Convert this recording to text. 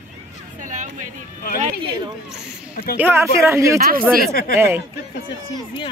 السلام عليكم. ايوا عرفي راه اليوتيوبر. اي.